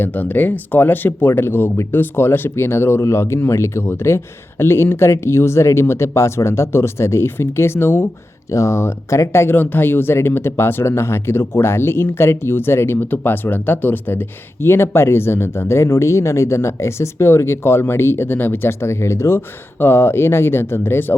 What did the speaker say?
ಅಂತಂದರೆ, ಸ್ಕಾಲರ್ಶಿಪ್ ಪೋರ್ಟಲ್ಗೆ ಹೋಗಿಬಿಟ್ಟು ಸ್ಕಾಲರ್ಶಿಪ್ ಏನಾದರೂ ಅವರು ಲಾಗಿನ್ ಮಾಡಲಿಕ್ಕೆ ಹೋದರೆ ಅಲ್ಲಿ incorrect user ID ಮತ್ತು ಪಾಸ್ವರ್ಡ್ ಅಂತ ತೋರಿಸ್ತಾ ಇದೆ. If in case ನಾವು ಕರೆಕ್ಟ್ ಆಗಿರುವಂತಹ ಯೂಸರ್ ಐಡಿ ಮತ್ತು ಪಾಸ್ವರ್ಡನ್ನು ಹಾಕಿದರೂ ಕೂಡ ಅಲ್ಲಿ incorrect user ID ಮತ್ತು ಪಾಸ್ವರ್ಡ್ ಅಂತ ತೋರಿಸ್ತಾ ಇದೆ. ಏನಪ್ಪ ರೀಸನ್ ಅಂತಂದರೆ, ನೋಡಿ, ನಾನು ಇದನ್ನು SSP ಅವರಿಗೆ ಕಾಲ್ ಮಾಡಿ ಅದನ್ನು ವಿಚಾರಿಸಿದಾಗ ಹೇಳಿದರು, ಏನಾಗಿದೆ ಅಂತಂದರೆ.